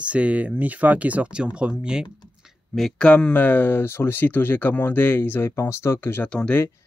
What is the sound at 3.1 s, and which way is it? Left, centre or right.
Speech, centre.